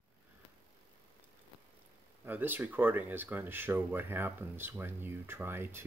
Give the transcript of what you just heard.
This recording is going to show what happens when you try